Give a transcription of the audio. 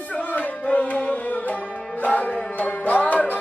سۭتۍ پیٚیی در بدر۔